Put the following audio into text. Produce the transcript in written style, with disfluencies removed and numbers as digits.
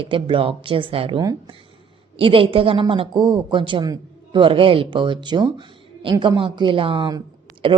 అయితే బ్లాక్ చేశారు. ఇదైతే కనుక మనకు కొంచెం త్వరగా వెళ్ళిపోవచ్చు. ఇంకా మాకు ఇలా.